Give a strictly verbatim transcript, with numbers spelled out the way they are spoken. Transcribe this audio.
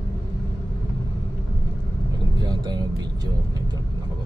Nag-umpisa na tayo mag-video. Ito, nakababa.